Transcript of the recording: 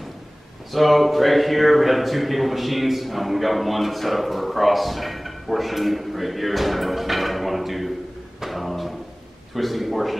So right here we have the two cable machines. We got one set up for a cross portion right here. So if we want to do twisting portion.